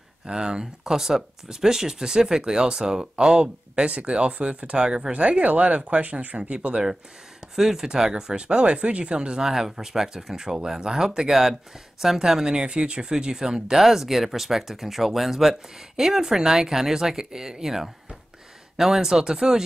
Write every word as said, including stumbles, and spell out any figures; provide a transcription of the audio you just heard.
Um, close up, specifically also, all basically all food photographers. I get a lot of questions from people that are food photographers. By the way, Fujifilm does not have a perspective control lens. I hope to God sometime in the near future Fujifilm does get a perspective control lens, but even for Nikon, there's like, you know, no insult to Fuji.